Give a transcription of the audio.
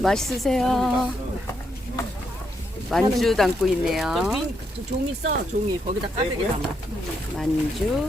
맛있으세요? 만주 담고 있네요. 종이 써, 종이. 거기다 까베기 담아. 만주.